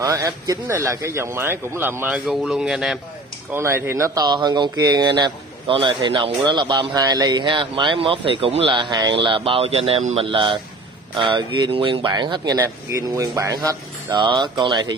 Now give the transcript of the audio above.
Đó, F9 này là cái dòng máy cũng là Magu luôn nha anh em. Con này thì nó to hơn con kia nha anh em. Con này thì nòng của nó là 32 ly ha. Máy móc thì cũng là hàng là bao cho anh em mình là ghi nguyên bản hết nha anh em, ghi nguyên bản hết. Đó, con này thì.